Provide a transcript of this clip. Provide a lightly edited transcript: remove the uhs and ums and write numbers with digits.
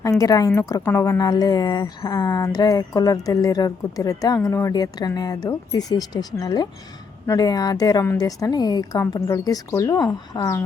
ಹಂಗೆ ರಾಯಿನೂ ಕರ್ಕೊಂಡು ಹೋಗೋಣ ಅಲ್ಲೇ, ಅಂದರೆ ಕೋಲಾರದಲ್ಲಿರೋರ್ಗೆ ಗೊತ್ತಿರುತ್ತೆ, ಅಂಗನವಾಡಿ ಹತ್ರನೇ ಅದು, PC ಸ್ಟೇಷನಲ್ಲಿ. ನೋಡಿ, ಅದೇ ರಾಮನ ದೇವಸ್ಥಾನ. ಈ ಕಾಂಪೌಂಡ್ ಒಳಗೆ ಸ್ಕೂಲು.